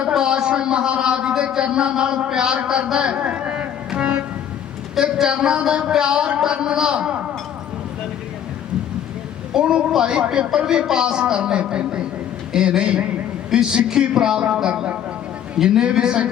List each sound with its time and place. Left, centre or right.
0.2 s a sound: centre
1.4 s a man's voice: right
2.6 s music: right
4.9 s a man's voice: centre
9.6 s a man's voice: centre